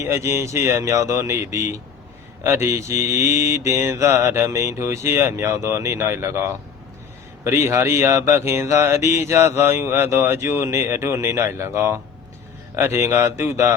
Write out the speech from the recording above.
အကြင် ရှစ်ရက်မြောက်သောနေ့သည် အတ္ထိ ရှိ၏။ တဉ္စ အဋ္ဌမိံ ထိုရှစ်ရက်မြောက်သောနေ့၌၎င်း၊ ပရိဟာရိယပက္ခဉ္စ အသေအချာဆောင်ယူအပ်သောအကျိုးနေ့ အထွတ်နေ့၌၎င်း၊ အဋ္ဌင်္ဂသုသ